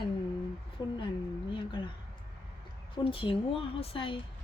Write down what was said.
ฝุ่นอันอิหยังก่อล่ะ ฝุ่นขี้งัวเฮาใส่